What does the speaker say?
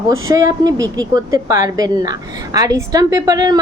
অবশ্যই আপনি বিক্রি করতে পারবেন না। আর স্টাম্প পেপারের